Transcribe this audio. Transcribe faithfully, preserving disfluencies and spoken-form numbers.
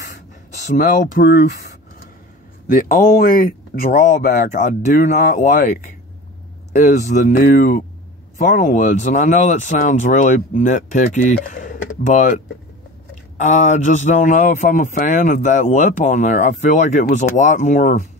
Smell proof. The only drawback I do not like is the new funnel lids. And I know that sounds really nitpicky, but I just don't know if I'm a fan of that lip on there. I feel like it was a lot more